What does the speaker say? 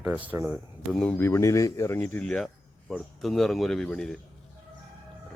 ടേസ്റ്റാണിത്. ഇതൊന്നും വിപണിയിൽ ഇറങ്ങിയിട്ടില്ല, അടുത്തൊന്നും ഇറങ്ങൂല വിപണിയിൽ.